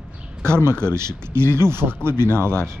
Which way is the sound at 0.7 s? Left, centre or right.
Right.